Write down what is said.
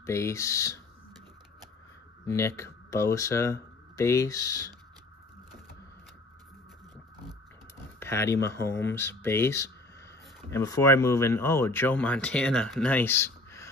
Base. Nick Bosa, base. Patty Mahomes, base. And before I move in, oh, Joe Montana, nice.